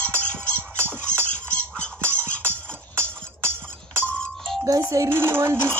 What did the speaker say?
Guys, I really want this.